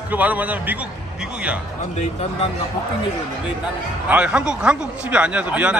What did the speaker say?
그 말은 뭐냐면 미국이야. 난 벗긴 얘기했는데 난 아, 한국 집이 아니어서 미안해.